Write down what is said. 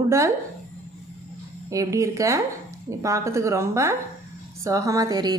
ரூடால், எப்படி இருக்க? நீ பார்க்கறதுக்கு ரொம்ப சோகமாக தெரியுது.